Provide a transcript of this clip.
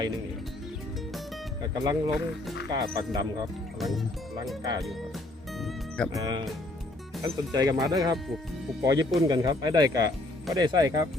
หนึ่งนี่ ก็กำลังลงกล้าปักดำครับกำลังกล้าอยู่ครับ ครับ ท่านสนใจกันมาได้ครับปลูกปอญี่ปุ่นกันครับไอ้ได้ก็ได้ใส่ครับ